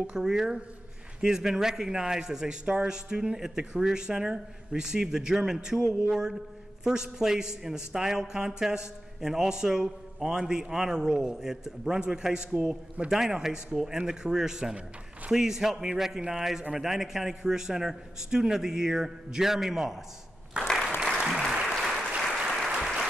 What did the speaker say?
Career. He has been recognized as a star student at the Career Center, received the German II Award, first place in the style contest, and also on the honor roll at Brunswick High School, Medina High School, and the Career Center. Please help me recognize our Medina County Career Center Student of the Year, Jeremy Moss.